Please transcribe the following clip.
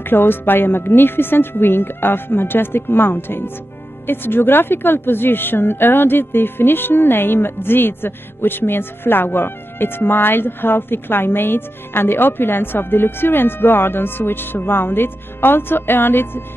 Enclosed by a magnificent ring of majestic mountains. Its geographical position earned it the Phoenician name Ziz, which means flower. Its mild, healthy climate and the opulence of the luxuriant gardens which surround it also earned it